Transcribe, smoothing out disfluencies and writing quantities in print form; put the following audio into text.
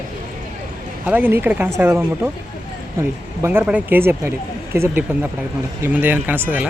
ಅದಾಗಿ ಈ ಕಡೆ ಕಾಣಿಸ್ತಾ ಇರೋದು ಬಂದ್ಬಿಟ್ಟು ನೋಡಿ, ಬಂಗಾರಪೇಟೆ KGF ಗಾಡಿ, KGF depot ಅಂತ ಆಗುತ್ತೆ ನೋಡಿ. ಇಲ್ಲಿ ಮುಂದೆ ಏನು ಕಾಣಿಸ್ತದಲ್ಲ.